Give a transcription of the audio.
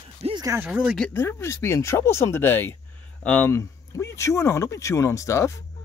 These guys are really good. They're just being troublesome today. What are you chewing on? Don't be chewing on stuff.